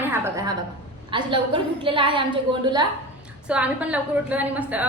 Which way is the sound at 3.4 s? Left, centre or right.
Centre.